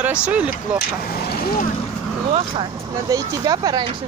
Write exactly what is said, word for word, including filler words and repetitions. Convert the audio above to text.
Хорошо или плохо? Плохо. Надо и тебя пораньше.